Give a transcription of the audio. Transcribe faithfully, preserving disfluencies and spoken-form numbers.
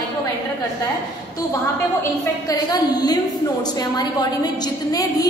Microbe enter करता है तो वहां पे वो इन्फेक्ट करेगा लिम्फ नोड्स पे। हमारी बॉडी में जितने भी।